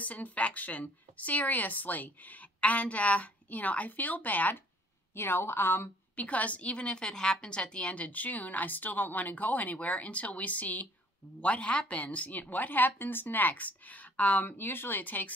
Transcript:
Infection. Seriously. And, you know, I feel bad, you know, because even if it happens at the end of June, I still don't want to go anywhere until we see what happens, you know, what happens next. Usually it takes